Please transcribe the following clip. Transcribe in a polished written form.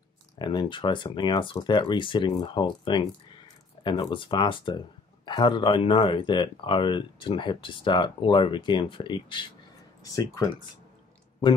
and then try something else without resetting the whole thing, and it was faster. How did I know that I didn't have to start all over again for each sequence? When